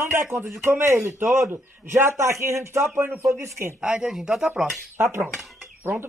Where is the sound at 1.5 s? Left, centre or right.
Right.